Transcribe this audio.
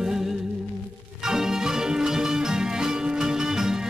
(no speech)